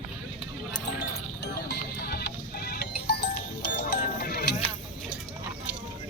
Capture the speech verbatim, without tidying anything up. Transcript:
(no speech)